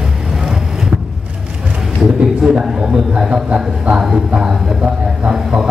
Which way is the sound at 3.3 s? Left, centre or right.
Right.